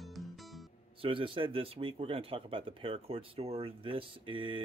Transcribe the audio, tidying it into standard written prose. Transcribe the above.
So as I said, this week we're going to talk about the Paracord store. This is